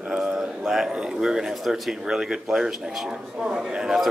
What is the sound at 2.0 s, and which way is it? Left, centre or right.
Speech, centre.